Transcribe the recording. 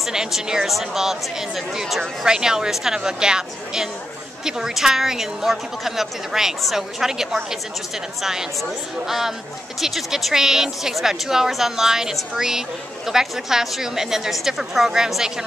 And engineers involved in the future. Right now there's kind of a gap in people retiring and more people coming up through the ranks. So we try to get more kids interested in science. The teachers get trained. It takes about 2 hours online. It's free. Go back to the classroom, and then there's different programs they can